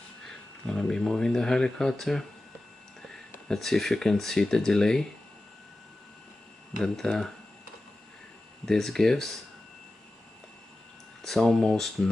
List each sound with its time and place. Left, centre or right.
0.2 s speech: centre
3.5 s speech: centre
6.8 s speech: centre
8.6 s speech: centre
11.2 s speech: centre